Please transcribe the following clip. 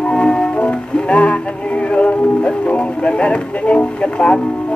Na een uur, toen bemerkte ik het pas.